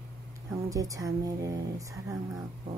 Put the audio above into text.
형제 자매를 사랑하고.